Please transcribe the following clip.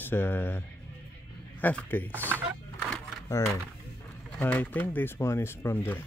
Fcase. Alright, I think this one is from the